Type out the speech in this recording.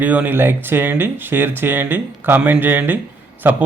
వీడియోని లైక్ చేయండి, షేర్ చేయండి, కామెంట్ చేయండి, సపోర్ట్.